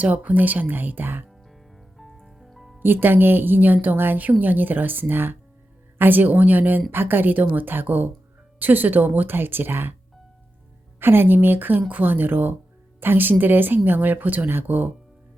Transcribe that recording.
보내셨나이다. 이 땅에 2년 동안 흉년이 들었으나 아직 5년은 밭갈이도 못하고 추수도 못할지라. 하나님이 큰 구원으로 당신들의 생명을 보존하고